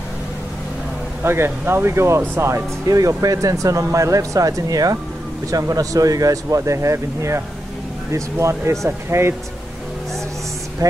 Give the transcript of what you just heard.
Okay, now we go outside. Here we go. Pay attention on my left side in here, which I'm gonna show you guys what they have in here. This one is a Kate Spade.